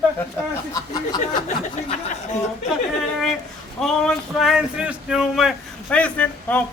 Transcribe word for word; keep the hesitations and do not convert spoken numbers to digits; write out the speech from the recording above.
On.